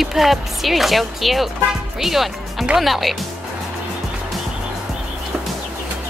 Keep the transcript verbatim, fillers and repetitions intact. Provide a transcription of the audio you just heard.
Pups, you're so cute. Where are you going? I'm going that way.